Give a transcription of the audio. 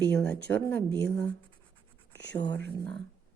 Біла, чорна, біла, чорна.